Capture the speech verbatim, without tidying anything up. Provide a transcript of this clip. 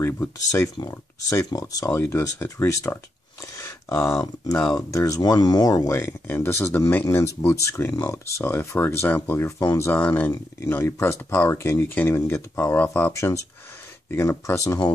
Reboot to safe mode. Safe mode. So all you do is hit restart. Um, now there's one more way, and this is the maintenance boot screen mode. So if, for example, your phone's on and you know you press the power key and you can't even get the power off options, you're gonna press and hold.